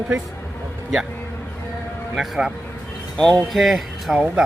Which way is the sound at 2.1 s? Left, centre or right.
Centre.